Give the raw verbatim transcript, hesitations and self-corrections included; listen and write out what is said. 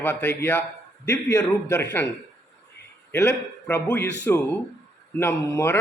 થઈ ગયા? દિવ્ય રૂપ દર્શન એટલે પ્રભુ ઈસુના મરણ.